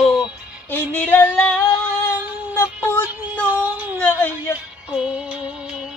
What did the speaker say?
Inilalang na pudno nga ayat ko.